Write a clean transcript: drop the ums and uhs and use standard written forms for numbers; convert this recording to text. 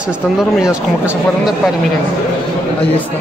Están dormidas, como que se fueron de par, miren. Ahí están.